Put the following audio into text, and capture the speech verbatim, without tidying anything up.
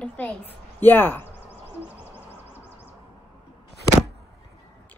The face. Yeah.